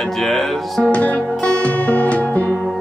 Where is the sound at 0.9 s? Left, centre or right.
Left.